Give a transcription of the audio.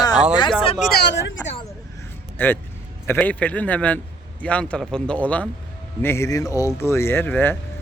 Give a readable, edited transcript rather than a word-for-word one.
Alacağım. Dersen bir daha alırım, bir daha alırım. Evet. Eyfel'in hemen yan tarafında olan nehrin olduğu yer ve